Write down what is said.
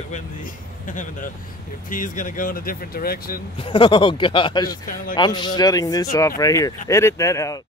When your pee is going to go in a different direction. Oh gosh. It was kind of like I'm shutting this off right here. Edit that out.